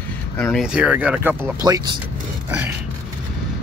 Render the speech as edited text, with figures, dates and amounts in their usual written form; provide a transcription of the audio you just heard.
Underneath here I got a couple of plates.